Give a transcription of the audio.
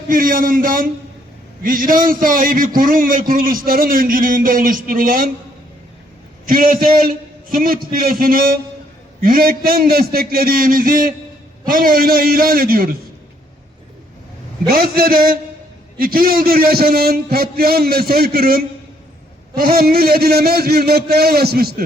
Bir yanından vicdan sahibi kurum ve kuruluşların öncülüğünde oluşturulan küresel Sumud filosunu yürekten desteklediğimizi kamuoyuna ilan ediyoruz. Gazze'de 2 yıldır yaşanan katliam ve soykırım tahammül edilemez bir noktaya ulaşmıştır.